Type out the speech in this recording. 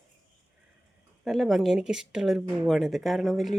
നല്ല ഭംഗി, എനിക്കിഷ്ടമുള്ളൊരു പൂവാണിത്. കാരണം വലിയ